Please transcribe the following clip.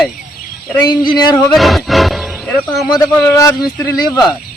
এরা ইঞ্জিনিয়ার হবে কেন? এরা তো আমাদের পাড়ার রাজমিস্ত্রি লেবার।